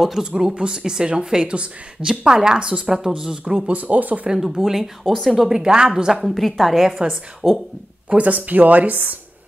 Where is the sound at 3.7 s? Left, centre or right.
Right.